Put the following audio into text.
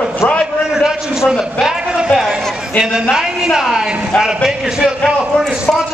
Driver introductions from the back of the pack in the 99 out of Bakersfield, California, sponsored.